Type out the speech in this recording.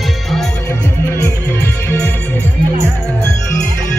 (no speech)